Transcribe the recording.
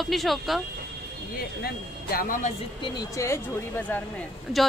अपनी शॉप का? ये मैम जामा मस्जिद के नीचे है, जोहरी बाजार में है।